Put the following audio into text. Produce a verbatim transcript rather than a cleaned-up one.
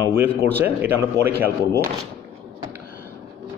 Wave করছে, এটা আমরা পরে খেয়াল করব।